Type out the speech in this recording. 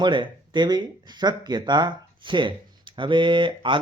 મળે તેવી શક્યતા છે. હવે.